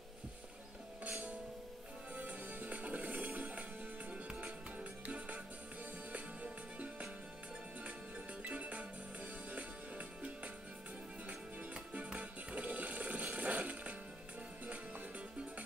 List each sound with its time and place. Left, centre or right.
2.1 s music: right
4.1 s music: right
4.5 s music: right
8.4 s music: right